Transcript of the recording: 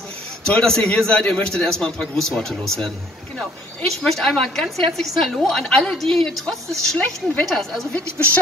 Toll, dass ihr hier seid. Ihr möchtet erstmal ein paar Grußworte loswerden. Genau. Ich möchte einmal ganz herzliches Hallo an alle, die hier trotz des schlechten Wetters, also wirklich